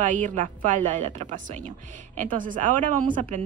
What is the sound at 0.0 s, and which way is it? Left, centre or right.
Speech, right.